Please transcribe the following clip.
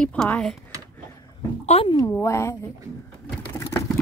Pie. I'm wet.